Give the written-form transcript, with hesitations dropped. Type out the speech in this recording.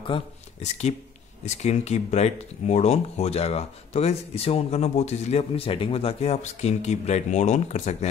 आपका screen keep bright mode on हो जाएगा। तो गाइस इसे ऑन करना बहुत इजीली, अपनी सेटिंग में जाके आप screen keep bright mode on कर सकते हैं।